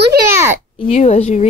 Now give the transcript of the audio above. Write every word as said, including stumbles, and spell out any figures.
Looking at? You as you read.